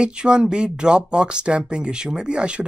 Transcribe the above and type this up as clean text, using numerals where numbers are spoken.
H-1B Dropbox stamping issue. Maybe I should